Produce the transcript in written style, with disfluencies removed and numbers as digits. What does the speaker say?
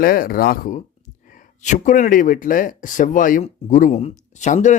ராகு, சுக்கிரனுடைய வீட்டில் செவ்வாயும் குருவும், சந்திரன்.